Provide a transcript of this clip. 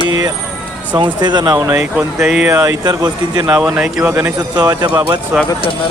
संस्थेचं नाव नाही, कोणत्याही इतर गोष्टींचे नावं नाही किंवा गणेशोत्सवाच्या बाबत स्वागत करणार.